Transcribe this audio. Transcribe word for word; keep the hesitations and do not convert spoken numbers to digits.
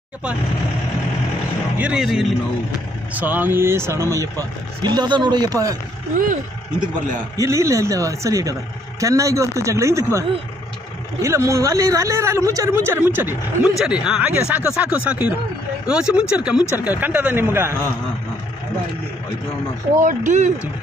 ಇರಿ ಇರಿ ಇರ್ಲಿ. ಸ್ವಾಮಿಯೇ ಶರಣಮಯ್ಯಪ್ಪ. ಇಲ್ಲದ ನೋಡಯ್ಯಪ್ಪ. ಹಿಂದಕ್ಕೆ ಬರ್ಲ್ಯಾ? ಇಲ್ಲ ಇಲ್ಲ ಇಲ್ಲ, ಸರಿ ಆಗದ. ಚೆನ್ನಾಗಿ ಅದಕ್ಕೆ ಜಗಳ ಹಿಂದಕ್ಕೆ ಬಾ. ಇಲ್ಲ, ಅಲ್ಲಿ ಇರು, ಅಲ್ಲೇ ಇರು, ಅಲ್ಲಿ ಮುಂಚರಿ ಮುಂಚರಿ ಮುಂಚರಿ ಮುಂಚರಿ. ಹಾಂ, ಹಾಗೆ ಸಾಕು ಸಾಕು ಸಾಕು, ಇರು. ಓಸಿ ಮುಂಚರ್ಕ ಮುಂಚರ್ಕ ಕಂಡದ ನಿಮ್ಗ. ಹಾಂ ಹಾಂ ಹಾಂ. ಓಡಿ.